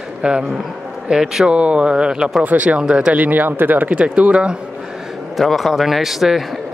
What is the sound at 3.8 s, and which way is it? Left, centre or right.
Speech, right.